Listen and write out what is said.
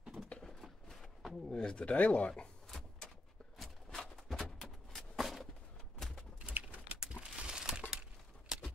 There's the daylight.